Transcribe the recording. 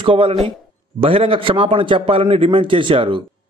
బహిరంగ క్షమాపణ చెప్పాలని డిమాండ్ చేశారు.